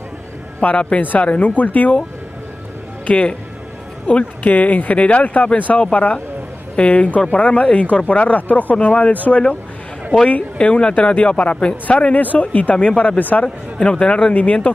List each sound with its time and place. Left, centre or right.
0.6 s speech: left
3.1 s speech: left
13.2 s speech: left
13.7 s speech: centre
14.3 s speech: left